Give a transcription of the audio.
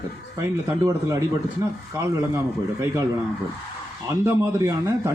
ஸ்பைனில் தண்டுவடத்தில் அடிபட்டுச்சுன்னா கால் விளங்காமல் போயிடும், கை கால் விளங்காமல் போயிடும். அந்த மாதிரியான.